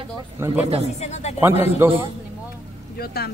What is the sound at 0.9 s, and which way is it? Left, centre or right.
Speech, left.